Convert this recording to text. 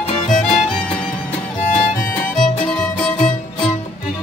(no speech)